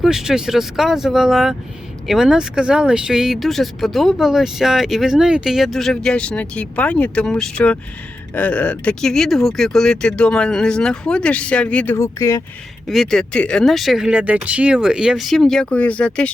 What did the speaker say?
Щось розказувала, і вона сказала, що їй дуже сподобалося. І ви знаєте, я дуже вдячна тій пані, тому що такі відгуки, коли ти вдома не знаходишся, відгуки від наших глядачів. Я всім дякую за те,